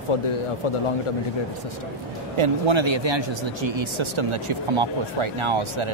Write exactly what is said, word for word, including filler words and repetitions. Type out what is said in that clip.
For the, uh, for the longer term integrated system. And one of the advantages of the G E system that you've come up with right now is that